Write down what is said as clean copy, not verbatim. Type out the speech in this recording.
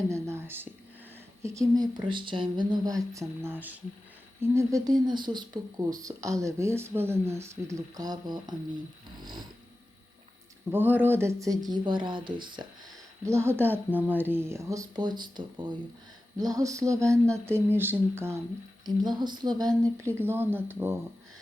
Наші, які ми прощаємо винуватцям нашим, і не веди нас у спокусу, але визволи нас від лукавого. Амінь. Богородице Діво, радуйся, благодатна Марія, Господь з тобою, благословенна ти між жінками, і благословенний плід лона Твого,